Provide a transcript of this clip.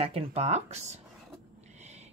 Second box.